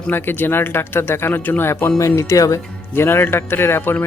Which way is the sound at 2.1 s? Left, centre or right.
Left.